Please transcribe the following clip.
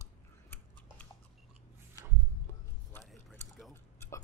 Flathead prep to go?